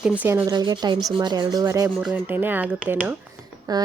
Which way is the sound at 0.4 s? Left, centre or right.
Right.